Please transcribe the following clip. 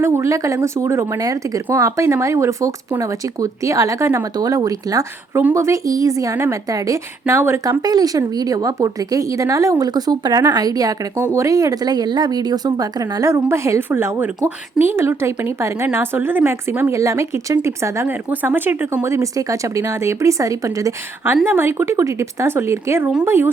உருளைக்கிழங்கு சூடு ரொம்ப நேரத்துக்கு இருக்கும். அப்போ இந்த மாதிரி ஒரு ஃபோக் ஸ்பூனை வச்சு குத்தி அழகாக நம்ம தோலை உரிக்கலாம். ரொம்பவே ஈஸியான மெத்தடு. நான் ஒரு கம்பைலேஷன் வீடியோவாக போட்டிருக்கேன். இதனால் உங்களுக்கு சூப்பரான ஐடியா கிடைக்கும். ஒரே இடத்துல எல்லா வீடியோஸும் பார்க்குறனால ரொம்ப ஹெல்ப்ஃபுல்லாகவும் இருக்கும். நீங்களும் ட்ரை பண்ணி பாருங்கள். நான் சொல்கிறது மேக்ஸிமம் எல்லாமே கிச்சன் டிப்ஸாக தாங்க இருக்கும். சமைச்சிட்டு இருக்கும்போது மிஸ்டேக் ஆச்சு அப்படின்னா அதை எப்படி சரி பண்ணுறது, அந்த மாதிரி குட்டி குட்டி டிப்ஸ் தான் சொல்லியிருக்கேன். ரொம்ப.